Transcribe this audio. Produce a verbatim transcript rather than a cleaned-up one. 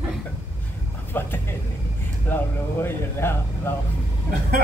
ประเทศนี้เรารู้อยู่แล้วเรา